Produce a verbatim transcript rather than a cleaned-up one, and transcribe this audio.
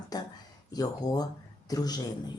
Його дружиною.